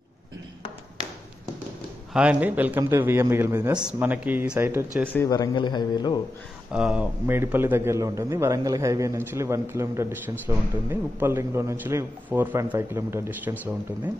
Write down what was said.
Hi అండి, welcome to VM real business. మనకి ఈ సైట్ వచ్చేసి వరంగల్ హైవేలో మేడిపల్లి దగ్గరలో ఉంటుంది. వరంగల్ హైవే నుంచి 1 కిలోమీటర్ డిస్టెన్స్లో ఉంటుంది. ఉప్పల్ రింగ్ రోడ్ నుంచి 4.5 కిలోమీటర్ డిస్టెన్స్లో ఉంటుంది.